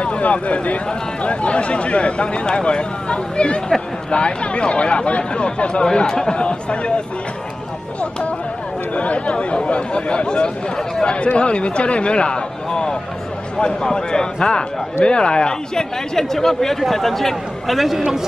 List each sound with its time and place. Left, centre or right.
0.0 s speech: left
6.0 s speech: centre
6.3 s speech: left
8.9 s speech: left
11.3 s a man's voice: left; by 18.0 s centre